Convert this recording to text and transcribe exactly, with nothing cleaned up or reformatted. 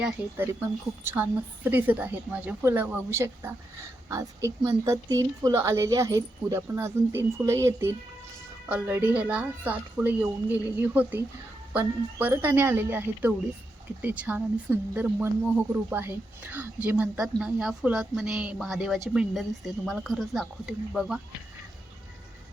आहे तरी पण खूप छान मस्त दिसत आहेत माझे फुलं, बघू शकता. आज एक म्हणतात तीन फुलं आलेली आहेत, उद्या पण अजून तीन फुलं येतील. ऑलरेडी ह्याला सात फुलं येऊन गेलेली होती, पण परत आणि आलेली आहेत तेवढीच. किती छान आणि सुंदर मनमोहक रूप आहे. जे म्हणतात ना, या फुलात म्हणे महादेवाची पिंड दिसते. तुम्हाला खरंच दाखवते मी, बघा.